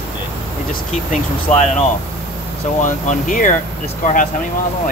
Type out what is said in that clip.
They just keep things from sliding off. So on here, this car has how many miles on?